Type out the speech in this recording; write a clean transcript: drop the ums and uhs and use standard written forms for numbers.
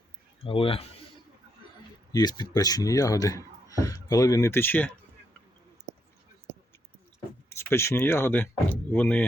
Але є підпечені ягоди, але він не тече. Спечені ягоди, вони.